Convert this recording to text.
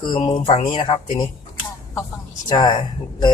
คือมุมฝั่งนี้นะครับ ทีนี้ ค่ะเอาฝั่งนี้ใช่ไหม ใช่เลย